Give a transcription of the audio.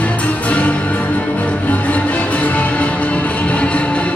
(no speech)